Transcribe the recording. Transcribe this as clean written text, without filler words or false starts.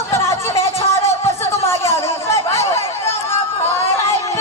Karachi match हारे, ऊपर से तुम आगे आ गई।